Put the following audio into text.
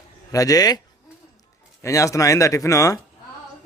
రాజే, ఏం చేస్తున్నావు? అయిందా టిఫిను?